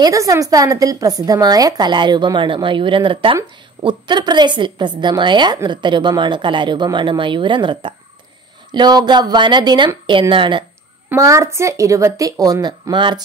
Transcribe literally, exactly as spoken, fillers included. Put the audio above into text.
ഏത് സംസ്ഥാനത്തിൽ പ്രസിദ്ധമായ കലാരൂപമാണ് മയൂര നൃത്തം? ഉത്തർപ്രദേശിൽ പ്രസിദ്ധമായ നൃത്തരൂപമാണ്, കലാരൂപമാണ് മയൂര നൃത്തം. ലോക വനദിനം എന്നാണ്? മാർച്ച് ഇരുപത്തി ഒന്ന്. മാർച്ച്.